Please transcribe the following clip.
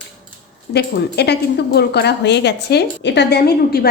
দেখুন, এটা কিন্তু গোল করা হয়ে গেছে। এটা দিয়ে আমি রুটি।